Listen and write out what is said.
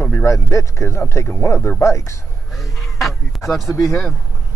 Gonna be riding bitch because I'm taking one of their bikes. Hey, sucks to be him.